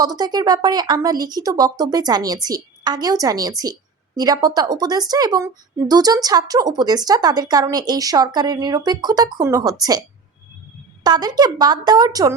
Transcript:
পদত্যাগের ব্যাপারে আমরা লিখিত বক্তব্যে জানিয়েছি, আগেও জানিয়েছি। নিরাপত্তা উপদেষ্টা এবং দুজন ছাত্র উপদেষ্টা, তাদের কারণে এই সরকারের নিরপেক্ষতা ক্ষুণ্ণ হচ্ছে। তাদেরকে বাদ দেওয়ার জন্য।